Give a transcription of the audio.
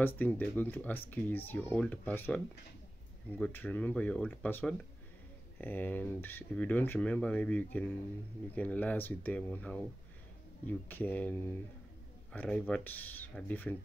First thing they're going to ask you is your old password. You've got to remember your old password, and if you don't remember, maybe you can liaise with them on how you can arrive at a different.